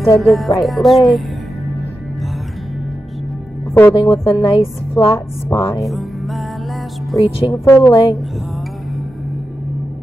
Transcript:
Extended right leg, folding with a nice flat spine, reaching for length.